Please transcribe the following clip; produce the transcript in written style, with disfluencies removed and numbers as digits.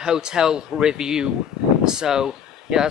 Hotel review. So yeah,